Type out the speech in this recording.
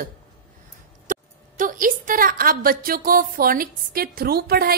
तो इस तरह आप बच्चों को फोनिक्स के थ्रू पढ़ाई।